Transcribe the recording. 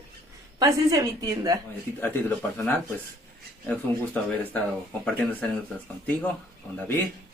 Pásense a mi tienda. A título personal, pues es un gusto haber estado compartiendo estas anécdotas contigo, con David.